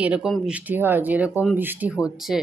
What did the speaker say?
এরকম বৃষ্টি হয়, যেরকম বৃষ্টি হচ্ছে।